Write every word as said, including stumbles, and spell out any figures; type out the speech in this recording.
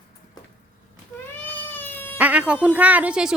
อ่ะอ่ะขอบคุณค่าด้วยช่วย